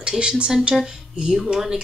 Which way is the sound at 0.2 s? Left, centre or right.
Right.